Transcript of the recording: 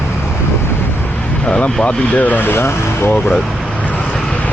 அதெல்லாம் பார்த்துக்கிட்டே வர வேண்டியதான், போகக்கூடாது.